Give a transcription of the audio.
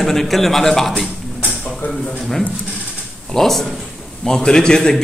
هنبقى نتكلم عليها بعدين. تمام؟ خلاص؟ ما هو ابتديت يدك.